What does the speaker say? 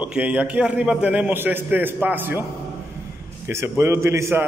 Ok, aquí arriba tenemos este espacio que se puede utilizar.